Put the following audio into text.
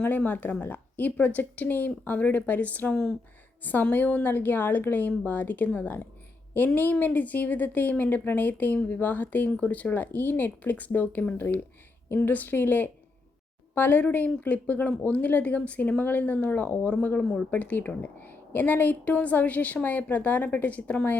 ഞങ്ങളെ മാത്രമല്ല, ഈ പ്രൊജക്റ്റിനെയും അവരുടെ പരിശ്രമവും സമയവും നൽകിയ ആളുകളെയും ബാധിക്കുന്നതാണ്. എന്നെയും എന്റെ ജീവിതത്തെയും എന്റെ പ്രണയത്തെയും വിവാഹത്തെയും കുറിച്ചുള്ള ഈ നെറ്റ്ഫ്ലിക്സ് ഡോക്യുമെന്ററിയിൽ ഇൻഡസ്ട്രിയിലെ പലരുടെയും ക്ലിപ്പുകളും ഒന്നിലധികം സിനിമകളിൽ നിന്നുള്ള ഓർമ്മകളും ഉൾപ്പെടുത്തിയിട്ടുണ്ട്. എന്നാൽ ഏറ്റവും സവിശേഷമായ പ്രധാനപ്പെട്ട ചിത്രമായ.